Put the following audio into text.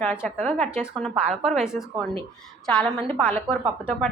చక్కగా కట్ చేసుకున్న పాలకూర వేసేసుకోండి. చాలామంది పాలకూర పప్పుతో పాటు.